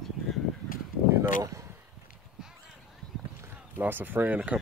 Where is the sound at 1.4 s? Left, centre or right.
Right.